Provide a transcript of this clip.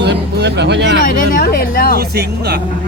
มือนแบบพญา หน่อยได้แนวเล่นแล้ว งูสิงเหรอ